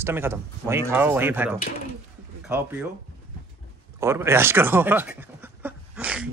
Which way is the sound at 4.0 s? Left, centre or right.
Centre.